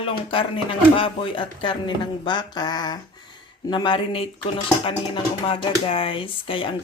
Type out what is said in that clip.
Halong karne ng baboy at karne ng baka. Na-marinate ko na siya kaninang umaga, guys. Kaya ang